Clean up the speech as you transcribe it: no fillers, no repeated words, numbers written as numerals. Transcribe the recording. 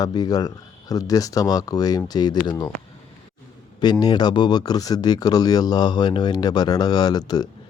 ഹൃദിസ്ഥമാക്കുകയും ചെയ്തിരുന്നു. പിന്നീട് അബൂബക്കർ സിദ്ദീഖ് റളിയല്ലാഹു അൻഹുവിന്റെ ഭരണകാലത്ത്.